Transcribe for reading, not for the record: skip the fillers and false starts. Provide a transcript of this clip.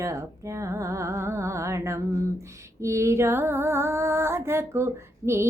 ప్రాణం ఈ రాధకు. నీ.